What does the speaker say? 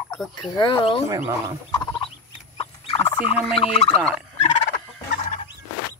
Good girl. Come here, Mama. Let's see how many you got.